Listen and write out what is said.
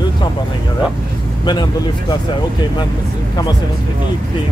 Trump-anhängare. Men ändå lyfta så här, okej, men kan man se någon kritik kring